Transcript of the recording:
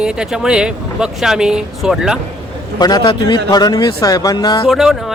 त्याच्यामुळे पक्ष आम्ही सोडला. पण आता तुम्ही फडणवीस साहेबांना सोडवून.